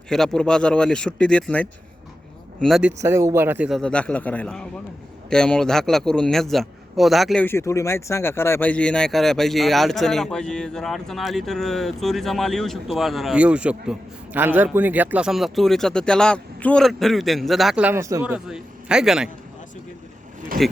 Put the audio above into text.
हिरापूर बाजारवाले सुट्टी देत नाहीत, नदीत सगळे उभा राहतात आता दाखला करायला, त्यामुळं दाखला करून नेत जा. हो, दाखल्याविषयी थोडी माहिती सांगा, करायला पाहिजे नाही करायला पाहिजे, अडचणी. करायला पाहिजे. जर अडचण आली तर चोरीचा माल येऊ शकतो बाजारात. येऊ शकतो. आणि जर कोणी घेतला समजा चोरीचा तर त्याला चोरच ठरवते जर दाखला नसतो तर. चोरच आहे. आहे का नाही? ठीक.